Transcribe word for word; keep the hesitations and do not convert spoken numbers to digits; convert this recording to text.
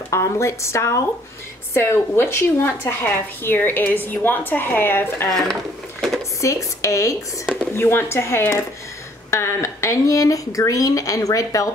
Omelet style. So what you want to have here is you want to have um, six eggs. You want to have um, onion, green and red bell